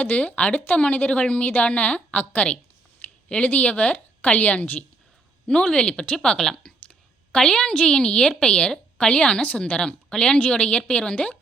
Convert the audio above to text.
அடுத்த மனிதர்கள் மீதான அக்கறை. எழுதியவர் கல்யாண்ஜி. நூல்வேலி பற்றி பார்க்கலாம். கல்யாண்ஜியின் இயற்பெயர் கல்யாண சுந்தரம். கல்யாண்ஜியோட இயற்பெயர்.